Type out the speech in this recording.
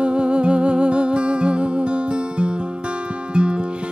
(no speech)